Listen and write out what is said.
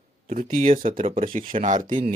तृतीय सत्र प्रशिक्षणार्थींनी.